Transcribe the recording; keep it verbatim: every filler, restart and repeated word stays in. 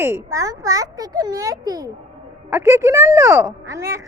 আমি পাশ থেকে নিয়েছি। আর কে কিনে আনলো? আমি।